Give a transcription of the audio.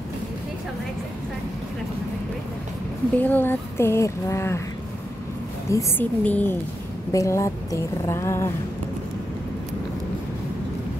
Bella Terra. Di sini Bella Terra.